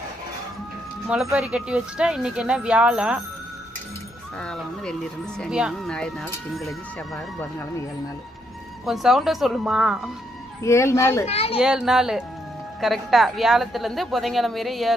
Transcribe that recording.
முளைப்பாரி கட்டி வச்சுட்டா இன்னைக்கு என்ன வியாழன்? வியாழன் 1, வெள்ளி 2, சனி 3, ஞாயிறு 4, திங்கள் 5, செவ்வாய் 6, புதன்கிழமை 7 நாள். கொஞ்சம் சவுண்டாக சொல்லுமா. 7 நாள். 7 நாள் கரெக்டாக. வியாழத்துலேருந்து புதன்கிழமை வரை 7.